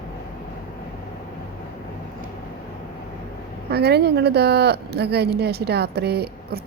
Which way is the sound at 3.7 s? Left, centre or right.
Right.